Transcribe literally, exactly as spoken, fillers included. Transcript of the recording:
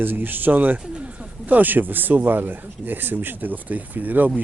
Zniszczone. To się wysuwa, ale nie chce mi się tego w tej chwili robić.